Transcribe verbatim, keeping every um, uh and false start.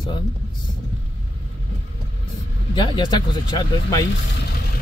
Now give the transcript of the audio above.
Son, ya, ya están cosechando, es maíz.